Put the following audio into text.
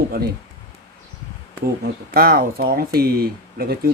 ปอันนี้ ธูปมันก็924แล้วก็จุด